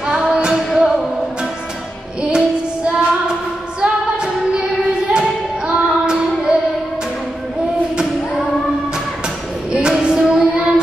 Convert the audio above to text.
How it goes. It's a sound, so much music on the radio. It's the wind.